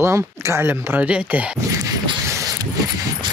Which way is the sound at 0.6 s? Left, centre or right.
Right.